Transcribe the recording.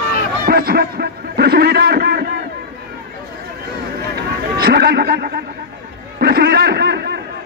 Press leader, silakan. Press leader.